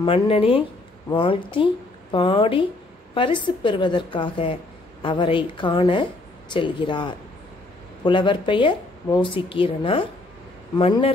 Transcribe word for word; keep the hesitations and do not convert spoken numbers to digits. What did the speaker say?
மன்னனை வாழ்த்தி பாடி பரிசு பெறுவதற்காக அவரை காண செல்கிறார். புலவர் பெயர் மோசிகீரனார். மன்னர்.